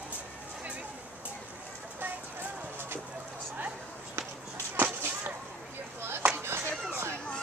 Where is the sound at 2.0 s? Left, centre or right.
Right.